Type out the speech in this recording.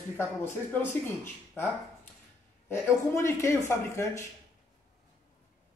Explicar para vocês pelo seguinte, tá? Eu comuniquei o fabricante.